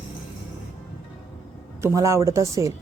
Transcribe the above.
तुम्हाला आवडत असेल.